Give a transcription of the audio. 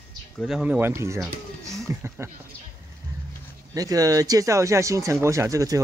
哥在后面顽皮是吧？那个介绍一下新城国小这个最后。